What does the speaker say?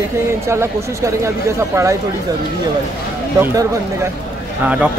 देखेंगे इंशाल्लाह, कोशिश करेंगे। अभी जैसा पढ़ाई थोड़ी ज़रूरी है भाई, डॉक्टर बनने का। हाँ, डॉक्टर।